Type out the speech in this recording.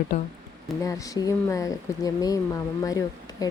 കേട്ടോ. പിന്നെ അർഷിയും കുഞ്ഞമ്മയും മാമന്മാരും ഒക്കെ.